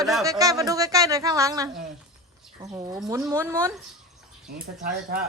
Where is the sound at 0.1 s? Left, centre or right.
Centre.